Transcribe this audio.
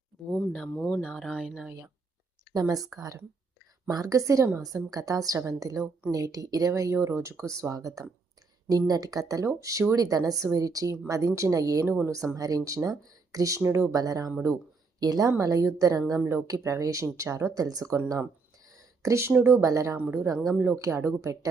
ఓం నమో నారాయణాయ. నమస్కారం. మార్గశిర మాసం కథాస్రవంతిలో నేటి 20వ రోజుకు స్వాగతం. నిన్నటి కథలో శివుడి ధనస్సు విరిచి మదించిన ఏనుగును సంహరించిన కృష్ణుడు బలరాముడు ఎలా మలయుద్ధ రంగంలోకి ప్రవేశించారో తెలుసుకున్నాం. కృష్ణుడు బలరాముడు రంగంలోకి అడుగు పెట్ట.